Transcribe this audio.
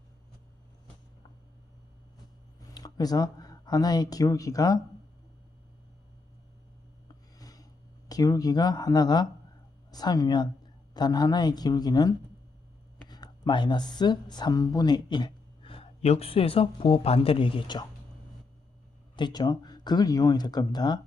그래서 하나의 기울기가 하나가 3이면 단 하나의 기울기는 마이너스 3분의 1. 역수에서 부호 반대로 얘기했죠. 됐죠? 그걸 이용하게 될 겁니다.